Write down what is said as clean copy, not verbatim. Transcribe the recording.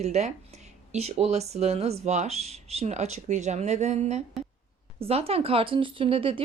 İş olasılığınız var. Şimdi açıklayacağım nedenini. Zaten kartın üstünde de diyor.